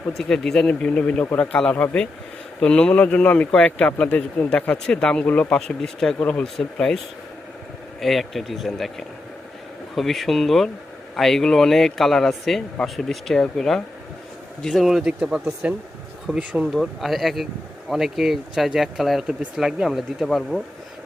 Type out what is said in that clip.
প্রত্যেকটা ডিজাইনের ভিন্ন ভিন্ন করে কালার হবে। তো নমুনার জন্য আমি কয়েকটা আপনাদের দেখাচ্ছি। দামগুলো 520 টাকা করে হোলসেল প্রাইস। এই একটা ডিজাইন দেখেন, খুবই সুন্দর। আর এগুলো অনেক কালার আছে, 520 টাকা করে। ডিজাইনগুলো দেখতে পাচ্ছেন, খুবই সুন্দর। আর এক এক অনেকে চায় যে এক কালার এত পিস লাগবে, আমরা দিতে পারবো।